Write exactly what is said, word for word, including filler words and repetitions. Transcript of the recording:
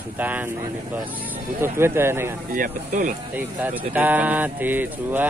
Jutaan ini, Bos. Butuh duit ya ini kan? Iya, betul. tiga juta dijual.